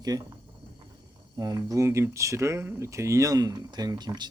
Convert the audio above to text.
이게 묵은 김치를 이렇게 2년 된 김치.